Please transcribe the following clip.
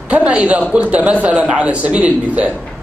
كما إذا قلت مثلا على سبيل المثال.